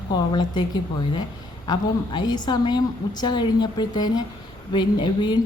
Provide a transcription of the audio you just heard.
കോവളത്തേക്ക് പോയത്. അപ്പം ഈ സമയം ഉച്ച കഴിഞ്ഞപ്പോഴത്തേന് പിന്നെ വീണ്ടും.